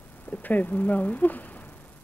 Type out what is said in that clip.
We prove them wrong.